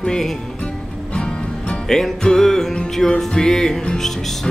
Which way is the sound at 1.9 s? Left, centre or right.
Centre.